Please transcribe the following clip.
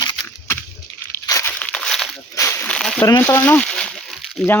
तर मित्रांनो.